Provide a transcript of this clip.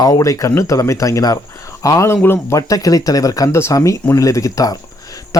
ஆவுடை கண்ணு தலைமை தாங்கினார். ஆலங்குளம் வட்டக்கிளை தலைவர் கந்தசாமி முன்னிலை வகித்தார்.